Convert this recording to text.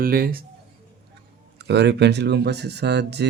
এবার এই পেন্সিল কম্পাসের সাহায্যে।